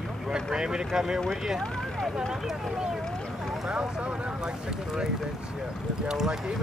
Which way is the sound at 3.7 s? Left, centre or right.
Right.